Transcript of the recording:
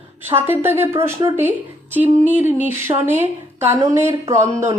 সাতের দাগের প্রশ্নটি, চিমনির নিঃস্বনে কাননের ক্রন্দনে।